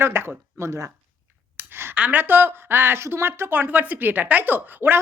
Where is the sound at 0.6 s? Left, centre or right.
Right.